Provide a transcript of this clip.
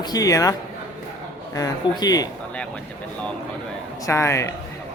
ขี้อะนะ คู่ขี้ ตอนแรกมันจะเป็นรองเขาด้วย ใช่